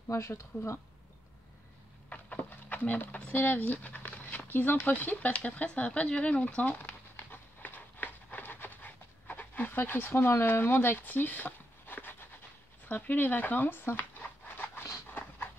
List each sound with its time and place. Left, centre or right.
0.1 s speech: left
2.0 s a sound: left
12.8 s speech: left
15.0 s dog: left